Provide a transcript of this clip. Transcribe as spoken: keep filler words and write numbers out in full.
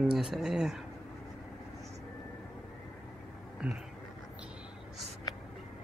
Sẽ.